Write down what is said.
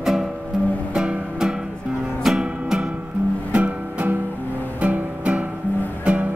(no speech)